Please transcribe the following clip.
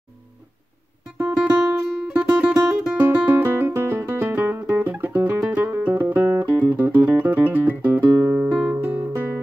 (no speech)